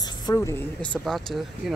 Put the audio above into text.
Fruiting. It's about to,